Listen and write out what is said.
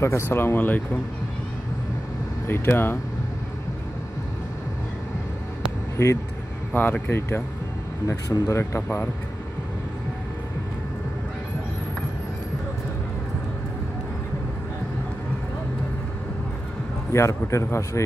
আসসালামু আলাইকুম। এইটা হিদ পার্ক, এইটা অনেক সুন্দর একটা পার্ক। এয়ারপোর্টের পাশে।